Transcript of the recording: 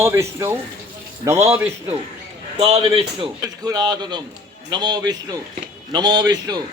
Vishnu নমো বিষ্ণু তদ বিষ্ণু ক্ষুরাদম নমো বিষ্ণু নমো বিষ্ণু।